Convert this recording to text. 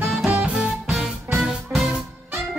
(no speech)